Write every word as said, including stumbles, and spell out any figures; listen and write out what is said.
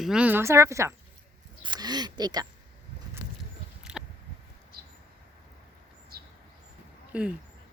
Mm, masarap siya. Teka. Mm.